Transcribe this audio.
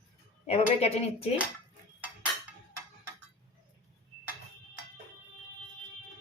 এভাবে কেটে নিচ্ছি।